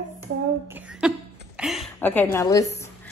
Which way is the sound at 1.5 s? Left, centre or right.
Centre.